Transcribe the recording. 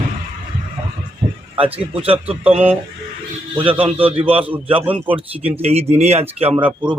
আজকে ৭৫তম প্রজাতন্ত্র দিবস উদযাপন করছি, কিন্তু এই দিনেই আজকে আমরা পুরো।